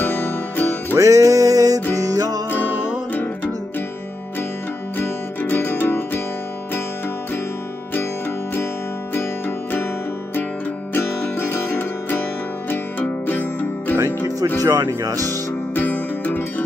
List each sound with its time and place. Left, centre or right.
0.0 s music: left
0.9 s music: right
4.9 s music: left
10.9 s music: left
13.9 s music: right
14.6 s music: right
14.9 s speech: right
15.7 s music: left